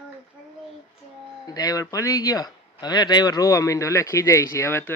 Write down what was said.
Driver પડી ગયો. હવે ડ્રાઈવર રોવા માંડ્યો, એટલે ખીજાય છે હવે તો.